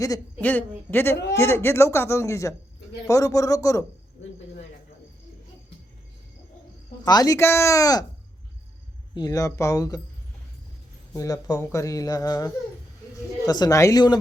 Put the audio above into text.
घे ते, घे ते, घे ते, घे ते, घे लवकर हातातून घ्यायच्या. परू परू नको करू. आली का? हिला पाहू का, हिला पाहू का रे हिला? तसं नाही लिहून.